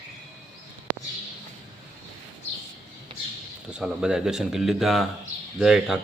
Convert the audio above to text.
તો ચાલો, બધા દર્શન કરી લીધા. જય ઠાકર.